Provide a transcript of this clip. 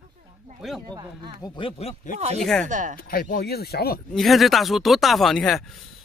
不用，不用，不用，你看，哎，不好意思，想我。你看这大叔多大方，你看。